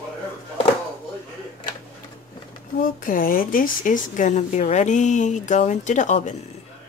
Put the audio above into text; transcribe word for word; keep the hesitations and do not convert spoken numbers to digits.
Okay, this is gonna be ready going to the oven.